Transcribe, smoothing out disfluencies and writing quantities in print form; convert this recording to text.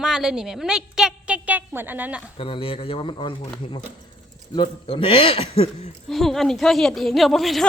มาเลยนี่แม่มันไม่แก๊กแก๊กแก๊กเหมือนอันนั้นอะ กันอะไรก็ยังว่ามันอ่อนหนเห็นมั้ย รถแน่ อันนี้เธอเฮ็ดเองเด้อบ่แม่น